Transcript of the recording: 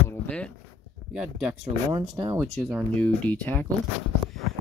A little bit. We got Dexter Lawrence now, which is our new D tackle.